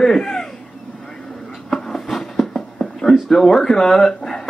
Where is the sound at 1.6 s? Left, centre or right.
Centre.